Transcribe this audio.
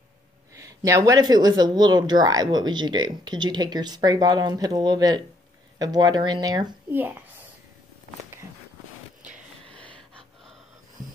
Now, what if it was a little dry? What would you do? Could you take your spray bottle and put a little bit of water in there? Yes. Okay.